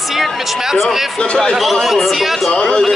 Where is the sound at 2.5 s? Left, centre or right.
Centre.